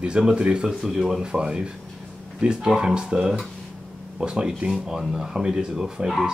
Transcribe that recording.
December 31st, 2015, this dwarf hamster was not eating on how many days ago? 5 days.